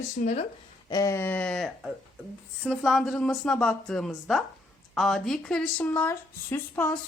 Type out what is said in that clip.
Karışımların sınıflandırılmasına baktığımızda adi karışımlar, süspansiyon.